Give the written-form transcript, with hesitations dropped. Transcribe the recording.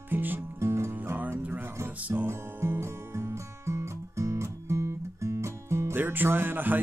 Patiently, arms around us all. They're trying to